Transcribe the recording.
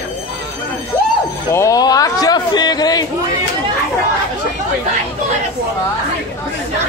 Ó, action figure, hein?